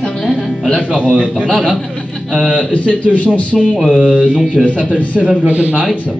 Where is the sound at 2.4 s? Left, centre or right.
Left.